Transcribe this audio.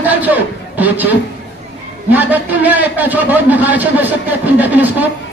छौ? ठीक छै। यहाँ देखती यहाँ एकटा छौ, बहुत बुखार छै, जैसे देखिन देखिन इसको।